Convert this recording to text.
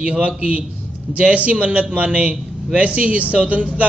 यहोवा की जैसी मन्नत माने वैसी ही स्वतंत्रता।